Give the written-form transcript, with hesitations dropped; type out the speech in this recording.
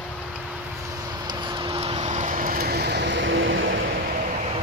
(no speech)